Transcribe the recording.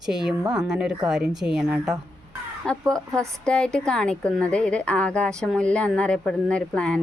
ചെയ്യുമ്പോൾ അങ്ങനെ ഒരു കാര്യം ചെയ്യണം കേട്ടോ. അപ്പോൾ ഫസ്റ്റായിട്ട് കാണിക്കുന്നത് ഇത് ആകാശമുല്ല എന്നറിയപ്പെടുന്ന ഒരു പ്ലാന്റ്.